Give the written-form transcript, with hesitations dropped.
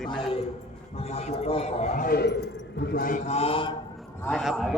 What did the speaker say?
ไป นะครับแล้วก็ขอให้ทุกร้านค้า ค้าขาย